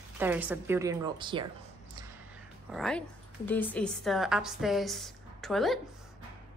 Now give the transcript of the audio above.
There is a built-in robe here. All right, this is the upstairs toilet.